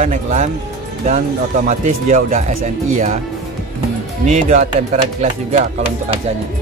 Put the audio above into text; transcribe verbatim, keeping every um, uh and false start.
Neckline dan otomatis dia udah S N I ya. Hmm. Ini udah tempered glass juga kalau untuk kacanya.